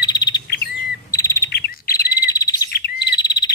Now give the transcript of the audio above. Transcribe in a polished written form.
(no speech)